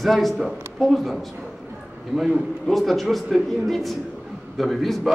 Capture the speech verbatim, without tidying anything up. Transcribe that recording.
Zaista pouzdano smatraju, imaju dosta čvrste indicije da bi vi.